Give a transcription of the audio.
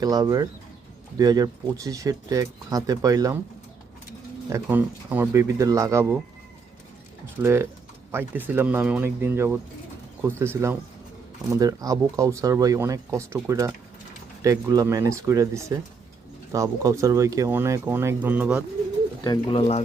ক্লাবের 2025-এর ট্যাগ হাতে পাইলাম। এখন আমার বেবিদের লাগাবো। আসলে পাইতেছিলাম না, আমি অনেক দিন যাবৎ খুঁজতেছিলাম। আমাদের আবু কাউসার ভাই অনেক কষ্ট করে ট্যাগগুলো ম্যানেজ করে দিছে। তো আবু কাউসার ভাইকে অনেক অনেক ধন্যবাদ ট্যাগগুলো।